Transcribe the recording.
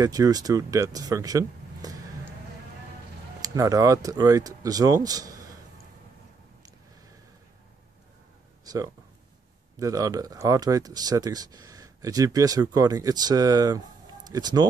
Get used to that function. Now the heart rate zones. So that are the heart rate settings. A GPS recording, it's normal.